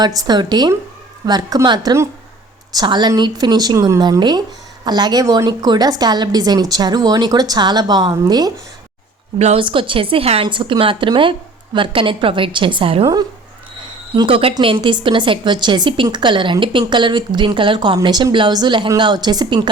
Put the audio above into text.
తోటి వర్క్ మాత్రం చాలా నీట్ ఫినిషింగ్ ఉందండి. అలాగే ఓనికి కూడా స్కాలప్ డిజైన్ ఇచ్చారు. ఓని కూడా చాలా బాగుంది. బ్లౌజ్కి వచ్చేసి హ్యాండ్స్కి మాత్రమే వర్క్ అనేది ప్రొవైడ్ చేశారు. ఇంకొకటి నేను తీసుకున్న సెట్ వచ్చేసి పింక్ కలర్ అండి. Pink colour with green colour combination. Blouse lehenga వచ్చేసి పింక్.